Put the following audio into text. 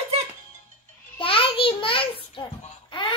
Daddy Monster.